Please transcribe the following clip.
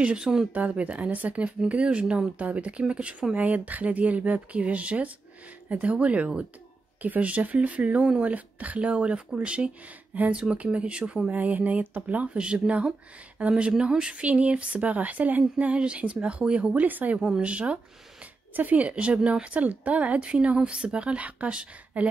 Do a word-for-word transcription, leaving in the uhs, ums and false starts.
جبتو من الدار البيضاء، أنا ساكنة في بنكرير وجبناهم من الدار البيضاء. كما كتشوفوا معايا الدخلة ديال الباب كيفاش جات، هذا هو العود كيفاش جا في اللون ولا في الدخلة ولا في كل شيء. ها نتوما كما كتشوفوا معايا هنايا الطبلة فاش جبناهم، راه ما جبناهمش فينين في الصباغه حتى لعندنا عاد، حيت مع خويا هو اللي صايبهم نجار، حتى فين جبناهم حتى للدار عاد فيناهم في الصباغه، لحقاش على.